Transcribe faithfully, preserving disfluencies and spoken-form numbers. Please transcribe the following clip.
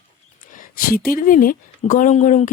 শীতের দিনে গরম গরম।